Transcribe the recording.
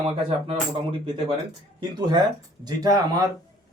আমার কাছে আপনারা মোটামুটি পেতে পারেন। কিন্তু হ্যাঁ, যেটা আমার